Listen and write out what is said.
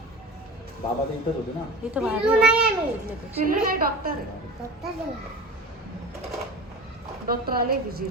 बाबा तर इथंच होते ना. इथं भारी आहे. पिल्लू नाही डॉक्टर आहे. डॉक्टर आले.